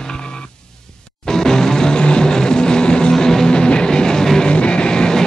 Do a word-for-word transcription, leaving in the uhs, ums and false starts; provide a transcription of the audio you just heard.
(no speech)